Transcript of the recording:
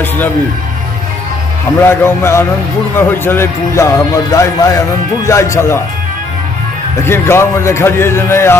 वैष्णवी। हमरा गाँवमे आनन्दपुरमे होइ छलै पूजा, हमर दाइ माय आनन्दपुर जाइ छलाह, लेकिन गाँवमे देखलियै जे नहि।